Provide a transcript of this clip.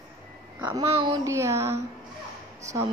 Gak mau dia.